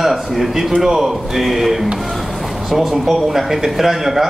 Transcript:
Y del título, somos un poco un agente extraño acá.